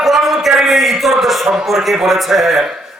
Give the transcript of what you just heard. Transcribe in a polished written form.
কোরআনুল কারীমে ইতরদের সম্পর্কে বলেছেন।